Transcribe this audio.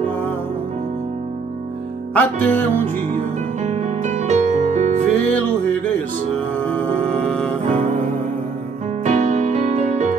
Até um dia vê-lo regressar.